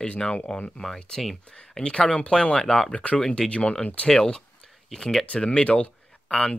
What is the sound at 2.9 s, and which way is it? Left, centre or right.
Speech, left.